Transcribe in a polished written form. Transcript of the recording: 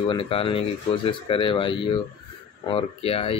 वो निकालने की कोशिश करे भाइयों। और क्या ही।